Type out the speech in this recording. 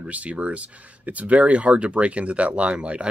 Receivers, it's very hard to break into that limelight.